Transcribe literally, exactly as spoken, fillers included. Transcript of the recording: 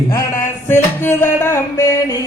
அட சிலுக்குதடா மேனி.